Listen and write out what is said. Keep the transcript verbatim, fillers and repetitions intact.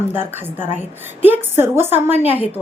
आमदार खासदार आहेत, ती एक सर्वसामान्य आहेत.